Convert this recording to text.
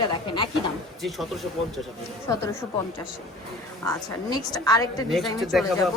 দেখেন একই দাম। জি, 1750 আপনি। 1750। আচ্ছা, নেক্সট আরেকটা ডিজাইনে চলে যাব।